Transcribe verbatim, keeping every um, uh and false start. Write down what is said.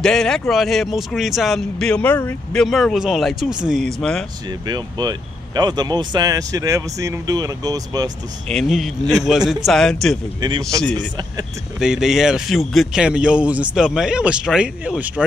Dan Aykroyd had more screen time than Bill Murray. Bill Murray was on like two scenes, man. Shit, Bill, but that was the most science shit I ever seen him do in a Ghostbusters. And he it wasn't scientific. And he wasn't Shit. scientific. They they had a few good cameos and stuff, man. It was straight. It was straight.